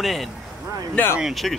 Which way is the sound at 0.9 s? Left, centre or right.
Left.